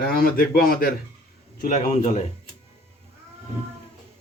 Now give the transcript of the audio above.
এখন আমরা দেখবো আমাদের চুলা কেমন জ্বলে।